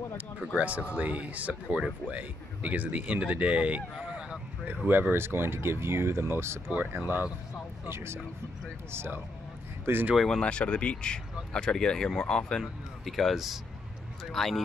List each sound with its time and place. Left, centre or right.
0.6 s speech: centre
3.9 s a sound: centre
4.8 s speech: right
6.7 s speech: right
7.9 s speech: right
10.1 s speech: centre
10.4 s speech: centre